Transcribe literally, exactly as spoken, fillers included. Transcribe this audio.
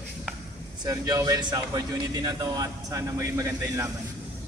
Sir Joel sa opportunity na to at sana maging maganda yung laban.